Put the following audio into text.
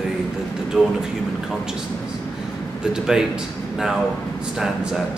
The dawn of human consciousness. The debate now stands at